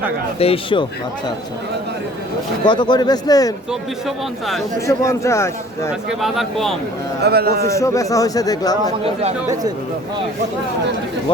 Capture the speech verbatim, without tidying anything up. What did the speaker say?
তেইশশো। আচ্ছা আচ্ছা, কত করে বেচলেন? চব্বিশশো পঞ্চাশ। চব্বিশশো পঞ্চাশ। আজকে বাজার কম। পঁচিশশো বেচা হয়েছে দেখলাম। বেচছেন?